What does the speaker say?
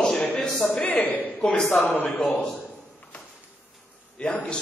Per sapere come stavano le cose. E anche